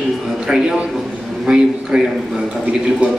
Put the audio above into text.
Краям, моим краям, как бы недалеко от